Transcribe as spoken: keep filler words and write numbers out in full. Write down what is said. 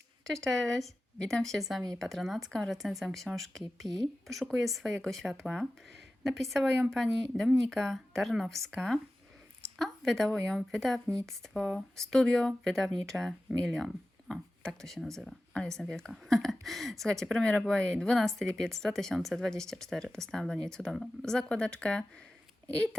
Cześć, cześć! Witam się z Wami patronacką recenzją książki Pi. Poszukuję swojego światła. Napisała ją pani Dominika Tarnowska, a wydało ją wydawnictwo Studio Wydawnicze Milion. O, tak to się nazywa, ale jestem wielka. Słuchajcie, premiera była jej dwunastego lipiec dwa tysiące dwudziestego czwartego. Dostałam do niej cudowną zakładeczkę i